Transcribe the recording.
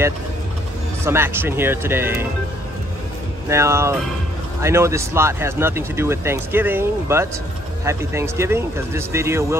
Get some action here today. Now, I know this slot has nothing to do with Thanksgiving, but happy Thanksgiving, because this video will